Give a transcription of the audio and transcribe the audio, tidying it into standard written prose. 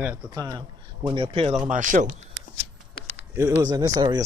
At the time when they appeared on my show. It was in this area.